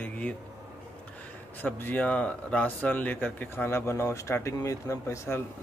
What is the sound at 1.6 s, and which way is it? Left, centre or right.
Speech, left.